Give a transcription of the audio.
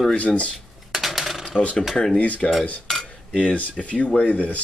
The reasons I was comparing these guys is if you weigh this.